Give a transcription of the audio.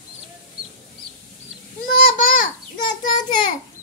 بابا.